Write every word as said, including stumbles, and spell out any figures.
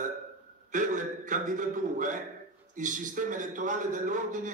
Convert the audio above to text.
Per le candidature il sistema elettorale dell'ordine.